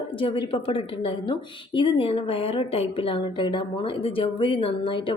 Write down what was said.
ജവ്വരി പപ്പടം ഇട്ടിട്ടുണ്ടായിരുന്നു. ഇത് ഞാൻ വേറെ ടൈപ്പിലാണ് കേട്ടോ ഇടാൻ പോണത്. ഇത് ജവ്വരി നന്നായിട്ട്.